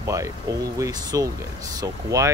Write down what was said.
By always sold, guys. So